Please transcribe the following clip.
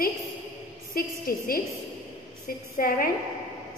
6 66, 6 7.